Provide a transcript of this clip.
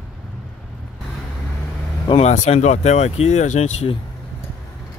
Vamos lá, saindo do hotel aqui, a gente